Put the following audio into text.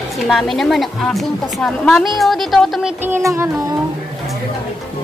Si Mami naman ang aking kasama. Mami, oh, dito ako tumitingin ng ano.